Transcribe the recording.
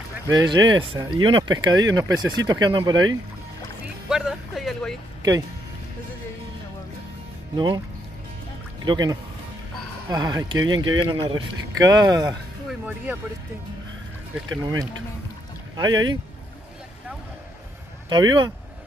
Belleza. Y unos pescadillos, unos pececitos que andan por ahí. Sí, guarda, hay algo ahí. ¿Qué hay? No sé si hay una guabia. No, creo que no. Ay, qué bien que viene una refrescada. Uy, moría por este momento. ¿Ahí, ahí? ¿Está viva?